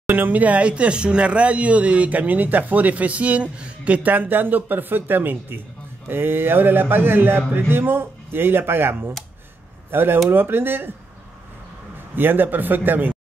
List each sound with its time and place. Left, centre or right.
0.1 s speech: right
12.2 s speech: right